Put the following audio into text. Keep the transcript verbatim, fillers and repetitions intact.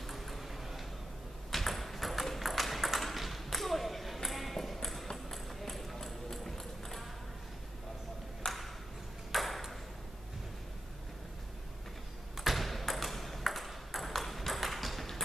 Jordan.